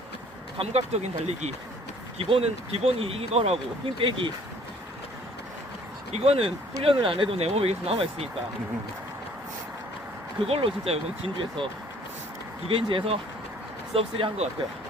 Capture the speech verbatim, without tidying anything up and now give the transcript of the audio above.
감각적인 달리기, 기본은 기본이 이거라고 힘 빼기. 이거는 훈련을 안 해도 내 몸에 계속 남아 있으니까 음. 그걸로 진짜 이번 진주에서 리벤지에서 서브 쓰리 한 것 같아요.